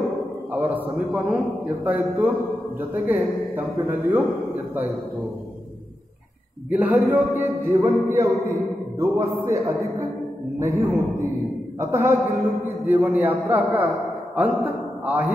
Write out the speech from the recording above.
ಅವರ ಸಮೀಪನೂ ಇರ್ತಾ ಇತ್ತು, ಜೊತೆಗೆ ತಂಪಿನಲ್ಲಿಯೂ ಇರ್ತಾ ಇತ್ತು. गिलहरियों के जीवन की अवधि 2 वर्ष से अधिक नहीं होती, अतः गिल्लू की जीवन यात्रा का अंत आ ही।